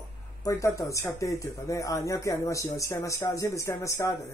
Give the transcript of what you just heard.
ポイントあったら使ってって言うとね、あ、200円ありますよ、使いますか、全部使いますかってね。